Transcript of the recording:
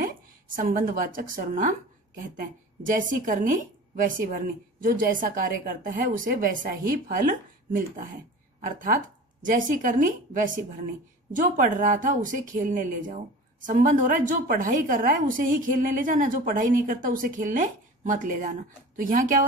संबंधवाचक सर्वनाम कहते हैं। जैसी करनी वैसी भरनी, जो जैसा कार्य करता है उसे वैसा ही फल मिलता है। अर्थात जैसी करनी वैसी भरनी। जो पढ़ रहा था उसे खेलने ले जाओ, संबंध हो रहा है जो पढ़ाई कर रहा है उसे ही खेलने ले जाना, जो पढ़ाई नहीं करता उसे खेलने मत ले जाना। तो यहाँ क्या हो